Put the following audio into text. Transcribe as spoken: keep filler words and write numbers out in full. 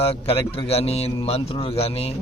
Collector కానీ, మంత్రులు కానీ.